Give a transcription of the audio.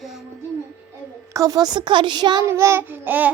Kafası karışan ve